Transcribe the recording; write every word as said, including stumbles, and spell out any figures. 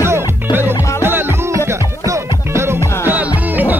Pero busca la luca, pero busca la luca.